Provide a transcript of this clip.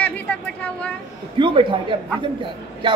अभी तक बैठा हुआ है। तो क्यों बैठा है? क्या रीजन क्या है? क्या?